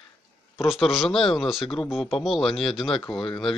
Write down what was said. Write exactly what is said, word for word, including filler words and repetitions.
Просто ржаная у нас и грубого помола, они одинаковые на вид.